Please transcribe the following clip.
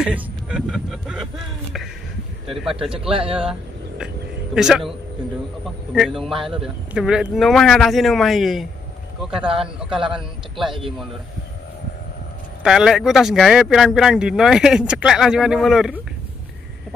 Daripada ceklek ya. Besok. Dundung apa? Dundung nang omah lur ya. Nang omah ngatasi nang omah iki. Kok katakan oke lah kan ceklek iki mo lur. Telekku tas gawe pirang-pirang dino ceklek langsung ane lur.